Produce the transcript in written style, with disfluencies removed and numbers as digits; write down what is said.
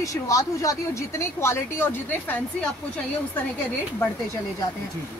शुरुआत हो जाती है और जितनी क्वालिटी और जितने फैंसी आपको चाहिए उस तरह के रेट बढ़ते चले जाते हैं।